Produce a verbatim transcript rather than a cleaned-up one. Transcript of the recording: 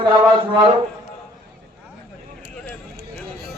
రావాల్సిన వారు.